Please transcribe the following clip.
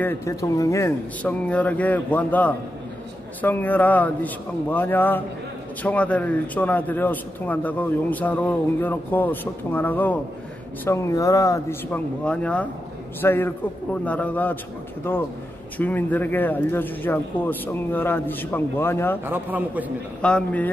대통령인 성열에게 구한다. 성열아, 니 시방 뭐하냐? 청와대를 일조나 들여 소통한다고 용산으로 옮겨놓고 소통 안하고 성열아, 니 시방 뭐하냐? 미사일을 거꾸로 날아가 처박혀도 주민들에게 알려주지 않고 성열아, 니 시방 뭐하냐? 나라 팔아먹고 있습니다. 한미.